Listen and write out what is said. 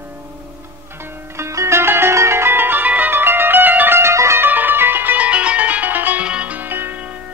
(no speech)